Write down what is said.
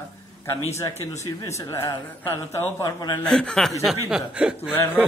Camisas que no sirven, se las adaptamos para ponerlas y se pinta. Tú ves.